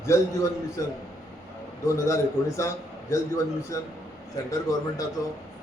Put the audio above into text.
जल जीवन मिशन 2019 जल जीवन mission central गव्हर्मेंटाचो.